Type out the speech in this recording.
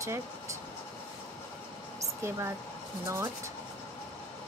उसके बाद नॉट.